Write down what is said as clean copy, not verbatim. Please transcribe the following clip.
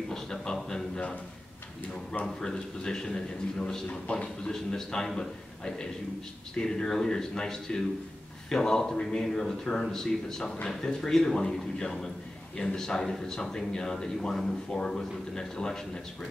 People step up and, run for this position, and even though this is an appointed position this time, but as you stated earlier, it's nice to fill out the remainder of the term to see if it's something that fits for either one of you two gentlemen and decide if it's something that you want to move forward with the next election next spring.